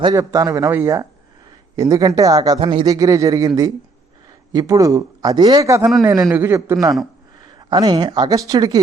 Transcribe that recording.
చెప్తాను వినవయ్యా, ఎందుకంటే ఆ కథ నీ దగ్గరే జరిగింది, ఇప్పుడు అదే కథను నేను నీకు చెప్తున్నాను అని అగస్త్యుడికి.